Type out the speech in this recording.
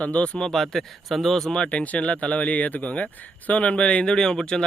சந்தோஷமாக பார்த்து சந்தோஷமாக டென்ஷனில் தலைவலியை ஏற்றுக்கோங்க. ஸோ நண்பர்களே, இந்த வீடியோ பிடிச்சிருந்தா.